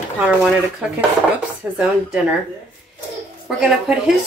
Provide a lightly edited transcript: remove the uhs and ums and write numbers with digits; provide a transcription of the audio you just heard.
Connor wanted to cook his own dinner. We're gonna put his